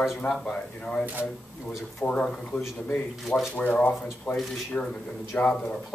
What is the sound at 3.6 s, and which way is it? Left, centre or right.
Speech, left.